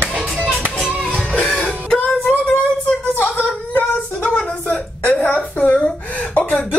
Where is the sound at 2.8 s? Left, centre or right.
Left.